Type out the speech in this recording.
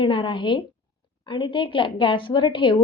घेणार आहे आणि ते गॅसवर ठेवून.